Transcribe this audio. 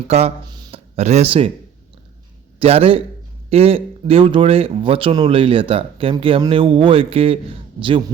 શંકા રહેશે ત્યારે એ દેવ જોડે વચનો લઈ લેતા, કેમ કે એમને એવું હોય કે જે.